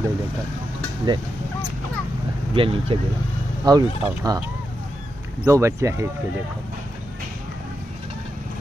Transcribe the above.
ले लेकर ले, ये नीचे गिरा और उठाओ। हाँ, दो बच्चे हैं इसके, देखो।